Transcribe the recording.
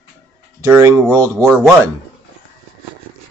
During World War I.